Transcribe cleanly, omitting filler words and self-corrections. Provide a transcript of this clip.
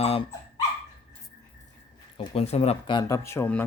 บ ขอบคุณสำหรับการรับชมนะ